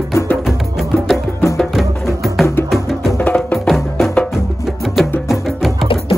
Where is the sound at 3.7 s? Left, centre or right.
Centre.